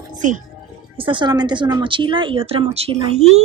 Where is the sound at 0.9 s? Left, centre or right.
Centre.